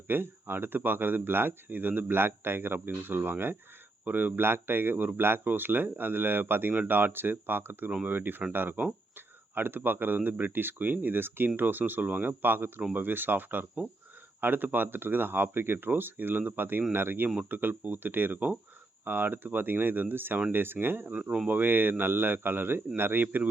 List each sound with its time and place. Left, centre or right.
0.1 s speech: right
21.1 s speech: centre